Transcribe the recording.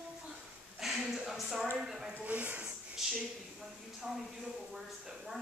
And I'm sorry that my voice is shaky when you tell me beautiful words that weren't.